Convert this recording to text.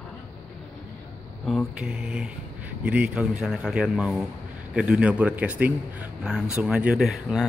Oke, jadi kalau misalnya kalian mau ke dunia broadcasting, langsung aja deh.